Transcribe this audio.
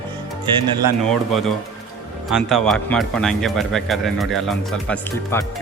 ಏನೆಲ್ಲ ನೋಡ್ಬೋದು ಅಂತ ವಾಕ್ ಮಾಡ್ಕೊಂಡು ಹಂಗೆ ಬರಬೇಕಾದ್ರೆ ನೋಡಿ, ಅಲ್ಲೊಂದು ಸ್ವಲ್ಪ ಸ್ಲಿಪ್ ಆಗ್ತಿತ್ತು.